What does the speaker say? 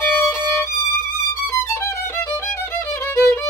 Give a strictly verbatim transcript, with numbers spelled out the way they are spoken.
(no speech)